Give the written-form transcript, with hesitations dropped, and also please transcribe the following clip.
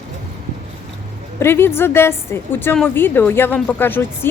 Привіт з Одеси! У цьому відео я вам покажу ціни.